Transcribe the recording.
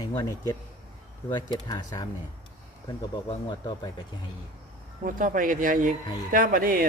งวดนี้7ที่ว่า753เนี่ยเพิ่นก็บอกว่างวดต่อไปก็สิให้อีก งวดต่อไปก็สิให้อีก ให้อีก แต่บัดนี้